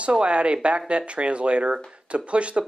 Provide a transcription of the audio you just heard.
Also add a BACnet translator to push the